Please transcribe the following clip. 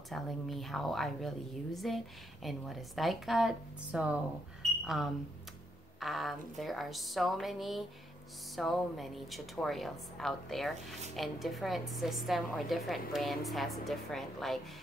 Telling me how I really use it and what is Diecut. So there are so many tutorials out there, and different system or different brands has different, like